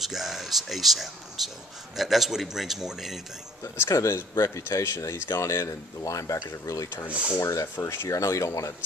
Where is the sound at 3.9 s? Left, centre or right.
Left.